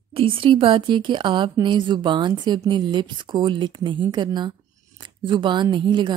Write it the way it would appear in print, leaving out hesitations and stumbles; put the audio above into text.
तीसरी बात ये कि आपने ज़ुबान से अपने लिप्स को लिक नहीं करना, ज़ुबान नहीं लगानी।